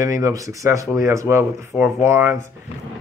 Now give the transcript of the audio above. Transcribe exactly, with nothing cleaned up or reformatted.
Ending them successfully as well with the Four of Wands.